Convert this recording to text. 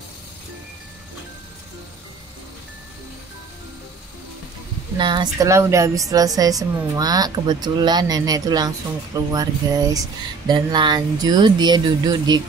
Nah, setelah udah habis selesai semua, kebetulan nenek itu langsung keluar guys. Dan lanjut dia duduk di